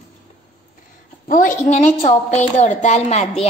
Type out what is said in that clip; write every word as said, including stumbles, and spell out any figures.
അപ്പോൾ ഇങ്ങനെ ചോപ്പ് ചെയ്ത് കൊടുത്താൽ മതി.